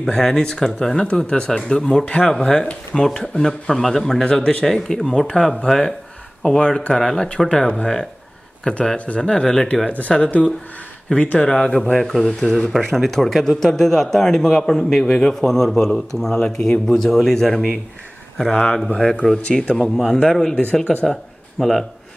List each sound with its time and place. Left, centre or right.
0.0 s speech: centre
2.0 s speech: left
4.4 s speech: left
4.6 s speech: centre
9.8 s speech: left; by 21.8 s centre